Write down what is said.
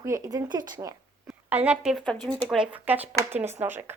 Identycznie. Ale najpierw sprawdzimy tego lifehacka, czy pod tym jest nożyk.